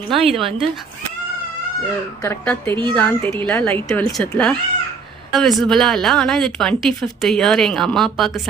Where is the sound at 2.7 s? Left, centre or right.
Centre.